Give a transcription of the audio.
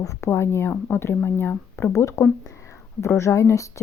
В плані отримання прибутку, врожайності.